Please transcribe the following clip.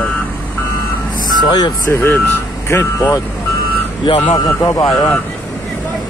Só aí pra você ver, bicho. Quem pode. E a máquina trabalhando.